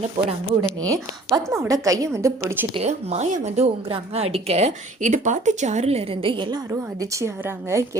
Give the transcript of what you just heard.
போகிறாங்க. உடனே பத்மாவோட கையை வந்து பிடிச்சிட்டு மாயா வந்து ஓங்குறாங்க அடிக்க. இது பார்த்து சாருல இருந்து எல்லாரும் அதிர்ச்சி ஆகிறாங்க.